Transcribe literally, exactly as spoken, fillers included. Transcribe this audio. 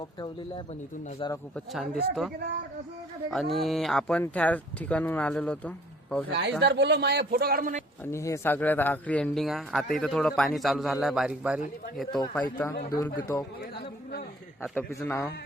ठेवलेला आहे, पण इथून नजारा खूपच छान दिसतो आणि आपण त्या ठिकाणून आलेलो होतो, पाहू शकता. बोलो माय फोटो काढ म्हणे. आणि हे सगळ्यात आखरी एंडिंग आहे. आता इथं थोडं पाणी चालू झालं आहे बारीक बारीक. हे तोफ आहे इथं, दुर्ग तोफ. आता तोफीचं नाव.